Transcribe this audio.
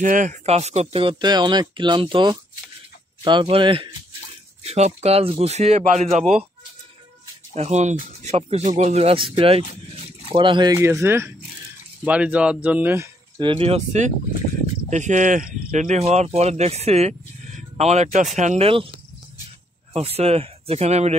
কাজ করতে করতে অনেক ক্লান্ত, তারপরে সব কাজ গুছিয়ে বাড়ি যাব। এখন সব কিছু গোছ গাছ প্রায় করা হয়ে গিয়েছে, বাড়ি যাওয়ার জন্যে রেডি হচ্ছি। এসে রেডি হওয়ার পরে দেখছি আমার একটা স্যান্ডেল হচ্ছে যেখানে আমি।